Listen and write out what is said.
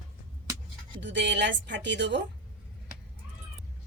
দুধে এলাচ ফাটিয়ে দেবো।